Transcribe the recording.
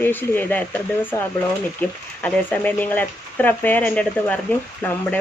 Facial ചെയ്താൽ എത്ര ദിവസം ആ ഗ്ലോ നിൽക്കും. അതേസമയം നിങ്ങൾ എത്ര പേരെന്റെ അടുത്ത് പറഞ്ഞു നമ്മുടെ